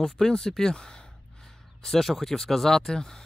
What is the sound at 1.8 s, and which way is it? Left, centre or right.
Speech, centre.